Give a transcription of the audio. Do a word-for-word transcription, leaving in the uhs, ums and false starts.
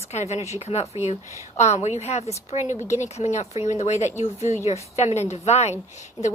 Kind of energy come out for you, um, where you have this brand new beginning coming up for you in the way that you view your feminine divine, in the